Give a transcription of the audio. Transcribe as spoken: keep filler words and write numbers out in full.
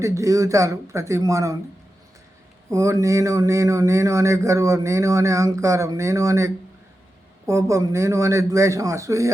జీవితాలు ప్రతి మానవుని. ఓ నేను నేను నేను అనే గర్వం, నేను అనే అహంకారం, నేను అనే కోపం, నేను అనే ద్వేషం, అసూయ.